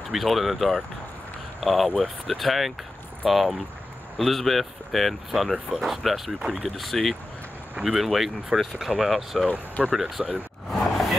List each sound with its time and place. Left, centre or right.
0.1 s speech: centre
6.8 s speech: centre
9.5 s speech: centre
9.9 s speech: centre
10.7 s a sound: centre